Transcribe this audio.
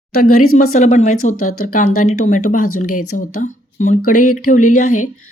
आता घरीच मसाला बनवायचा होता, तर कांदा आणि टोमॅटो भाजून घ्यायचा होता, म्हणून कढई एक ठेवलेली आहे.